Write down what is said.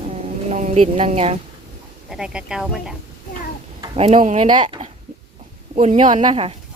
น้องดินนางยาง แต่ได้กะเกาหมดแล้ว ไว้นุ่งนี่แหละ อุ่นย้อนนะคะ